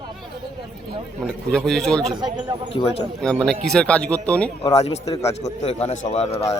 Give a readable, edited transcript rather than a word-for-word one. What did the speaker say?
মানে খোঁজাখুঁজি চলছিল? কি বলছেন? মানে কিসের কাজ করতো উনি? ও রাজমিস্ত্রির কাজ করতো এখানে সবার।